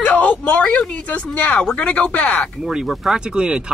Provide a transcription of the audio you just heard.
No, Mario needs us now. We're going to go back. Morty, we're practically in a